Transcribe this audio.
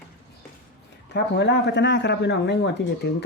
ครับหวยลาวพัฒนาครับพี่น้องในงวดที่จะถึง